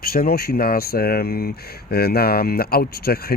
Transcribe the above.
Przenosi nas na Autczech.